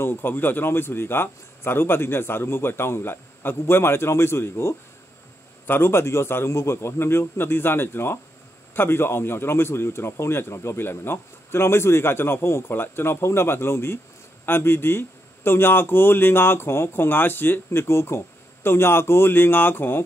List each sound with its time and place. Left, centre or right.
0.0 s speech: left